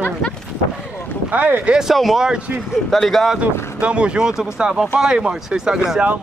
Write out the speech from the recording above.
Aí, esse é o Morte, tá ligado? Tamo junto, Gustavão. Fala aí, Morte, seu Instagram. Oficial.